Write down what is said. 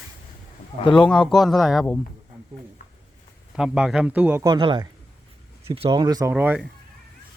จะลงเอาก้อนเท่าไหร่ครับผม ทำปากทำตู้เอาก้อนเท่าไหร่12หรือ200